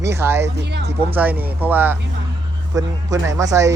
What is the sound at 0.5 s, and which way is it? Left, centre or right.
Speech, right.